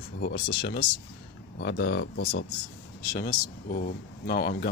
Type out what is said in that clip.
هو قرص الشمس، وهذا بوسط الشمس. و now I'm.